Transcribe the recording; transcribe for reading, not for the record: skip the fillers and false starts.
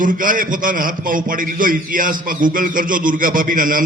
દુર્ગાએ પોતાના હાથમાં ઉપાડી લીધો. ઇતિહાસમાં ગૂગલ કરજો, દુર્ગા ભાભીના નામ.